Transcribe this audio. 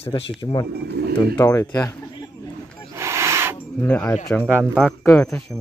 Tab sis tsis muaj tus nrau li thiab. Me ais tseem nqa ntab kawg tab sis.